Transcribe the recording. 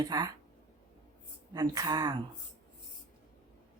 นะคะ ด้านข้าง